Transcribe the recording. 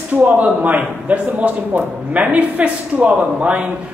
To our mind. That's the most important. Manifest to our mind.